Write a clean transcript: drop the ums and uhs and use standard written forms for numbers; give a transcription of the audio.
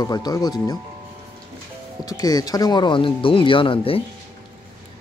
벌벌 떨거든요. 어떻게 촬영하러 왔는데 너무 미안한데.